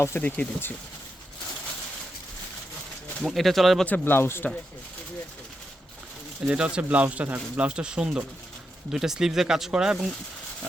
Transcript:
ব্লাউজটা দেখিয়ে দিচ্ছি। এবং এটা চলে যাচ্ছে ব্লাউজটা, যেটা হচ্ছে ব্লাউজটা থাকবে। ব্লাউজটা সুন্দর, দুইটা স্লিভসে কাজ করা এবং